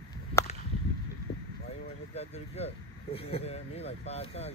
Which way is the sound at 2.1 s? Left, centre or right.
Centre.